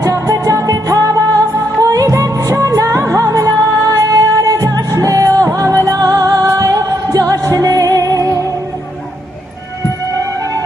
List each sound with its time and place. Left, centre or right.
0.0 s music: right